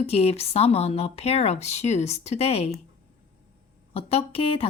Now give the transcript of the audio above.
Give someone a pair of shoes today? 어떻게